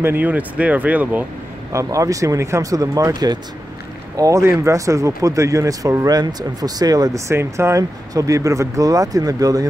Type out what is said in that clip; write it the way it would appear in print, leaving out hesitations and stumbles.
Many units there available. Obviously, when it comes to the market, all the investors will put their units for rent and for sale at the same time, so there'll be a bit of a glut in the building.